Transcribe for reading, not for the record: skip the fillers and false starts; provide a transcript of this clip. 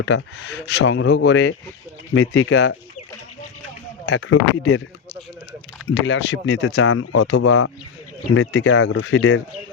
সংগ্রহ করে মৃত্তিকা অ্যাগ্রোফিডের ডিলারশিপ নিতে চান অথবা মৃত্তিকা অ্যাগ্রোফিডের।